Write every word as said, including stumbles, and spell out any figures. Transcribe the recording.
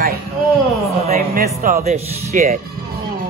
Right. Oh. So they missed all this shit.